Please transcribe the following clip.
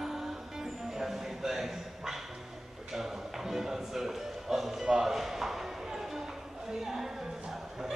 Kathleen, thanks for coming. I'm so on the spot.